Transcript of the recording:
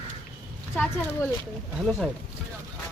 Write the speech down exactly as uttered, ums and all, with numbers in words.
चाचाला बोलवतोय. Hello Saheb.